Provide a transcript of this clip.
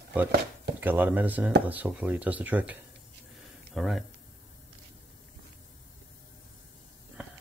But it's got a lot of medicine in it. Let's hopefully it does the trick. All right.